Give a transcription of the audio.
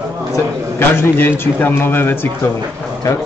Každý deň čítam nové veci k tomu.